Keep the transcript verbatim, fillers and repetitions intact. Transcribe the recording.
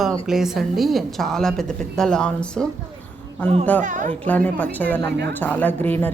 Place అండి. చాలా పెద్ద పెద్ద లాన్స్, అంతా ఇట్లానే పచ్చదనము, చాలా గ్రీనరీ.